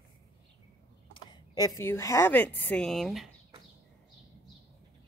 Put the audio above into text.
If you haven't seen